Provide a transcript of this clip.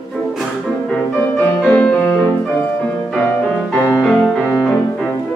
(no speech)